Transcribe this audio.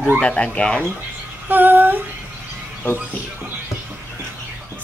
Do that again. Okay.